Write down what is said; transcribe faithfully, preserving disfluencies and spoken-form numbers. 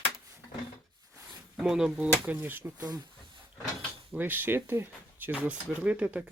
Можна було, звісно, там лишити чи засверлити так.